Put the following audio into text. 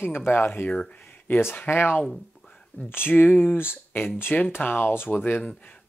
About here is how Jews and Gentiles within